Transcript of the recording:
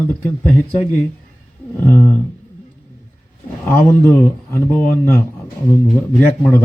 ಅನ್ನೋದಕ್ಕಿಂತ ಹೆಚ್ಚಾಗಿ ಆ ಒಂದು ಅನುಭವವನ್ನು ಅದೊಂದು ರಿಯಾಕ್ಟ್ ಮಾಡೋದು.